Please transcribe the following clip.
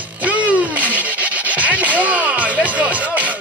2, and 1. Let's go.